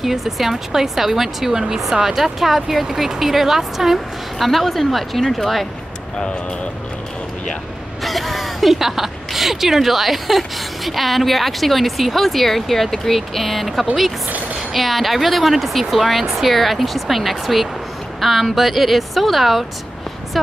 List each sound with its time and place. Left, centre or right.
0.0 s speech: centre
6.1 s speech: left
8.0 s speech: centre